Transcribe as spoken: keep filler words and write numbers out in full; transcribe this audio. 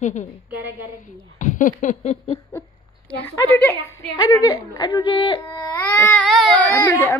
Gara-gara dia. Yang suka Aduh, Dek. Aduh, Dek. Aduh, Dek. Ambil, Dek.